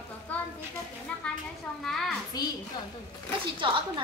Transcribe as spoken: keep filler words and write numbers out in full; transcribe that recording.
Con chỉ cho cái nó cá nhớ xong nè. Gì? Nó chỉ cho cái.